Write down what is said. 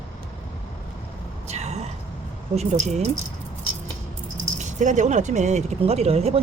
자, 조심조심. 제가 이제 오늘 아침에 이렇게 분갈이를 해보니까.